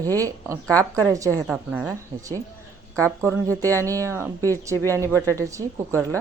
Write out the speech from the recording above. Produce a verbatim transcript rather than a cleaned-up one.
हे काप करायचे आहेत आपल्याला, ह्याची काप करून घेते आणि बीटचे बी आणि बटाट्याची कुकरला.